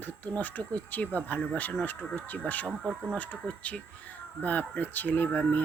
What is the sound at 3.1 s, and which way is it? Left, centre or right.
Speech, centre.